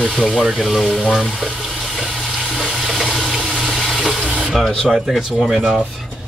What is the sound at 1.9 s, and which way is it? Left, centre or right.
Toilet flush, centre.